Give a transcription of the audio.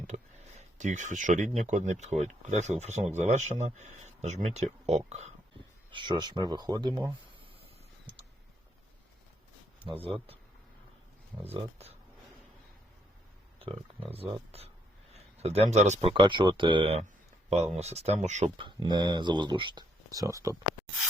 Ті, що рідні, код не підходить. Корекція форсунок завершена. Нажміть ОК. Що ж, ми виходимо. Назад. Назад. Так, назад. Йдемо зараз прокачувати паливну систему, щоб не завоздушити. Все, стоп.